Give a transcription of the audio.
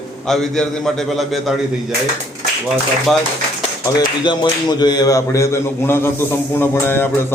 આ વિદ્યાર્થી માટે પહેલાં બે તાળી થઈ જાય. વાહ, શાબાશ. હવે બીજા મોઇનનું જોઈએ. હવે આપણે તો એનો ગુણાકાર તો સંપૂર્ણપણે આપણે.